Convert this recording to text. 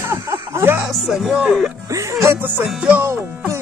Я Санек, это Санек.